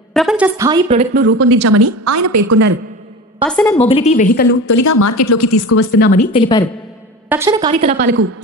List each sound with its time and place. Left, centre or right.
0.1 s a woman's voice: centre
1.2 s a woman's voice: right
3.4 s a woman's voice: centre
3.7 s speech: centre
4.6 s a woman's voice: left
5.9 s a woman's voice: left
7.2 s a woman's voice: centre
7.8 s a woman's voice: right